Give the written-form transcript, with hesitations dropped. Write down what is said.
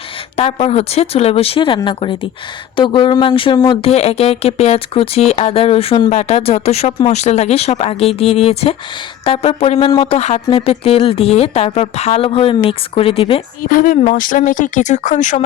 তারপর হচ্ছে চুলে বসিয়ে রান্না করে দিই। তো গরুর মাংসের মধ্যে একে একে পেঁয়াজ কুচি, আদা রসুন বাটা, যত সব মশলা লাগে সব আগেই দিয়ে দিয়েছে। তারপর পরিমাণ মতো হাত মেপে তেল দিয়ে তারপর ভালোভাবে মিক্স করে দিবে। এইভাবে মশলা মেখে কিছুক্ষণ সময়।